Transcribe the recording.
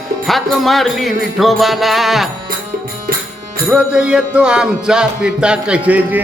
हाक मारली विठोबाला, रोज येतो आमचा पिता कसे.